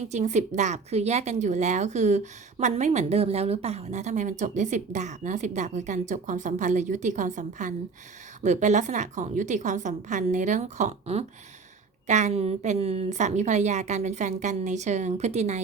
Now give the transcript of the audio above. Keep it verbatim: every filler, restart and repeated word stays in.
จริงๆสิบดาบคือแยกกันอยู่แล้ว คือมันไม่เหมือนเดิมแล้วหรือเปล่านะทำไมมันจบด้วยสิบดาบนะสิบดาบคือการจบความสัมพันธ์หรือยุติความสัมพันธ์ หรือเป็นลักษณะของยุติความสัมพันธ์ในเรื่องของ การเป็นสามีภรรยาการเป็นแฟนกันในเชิงพฤตินัย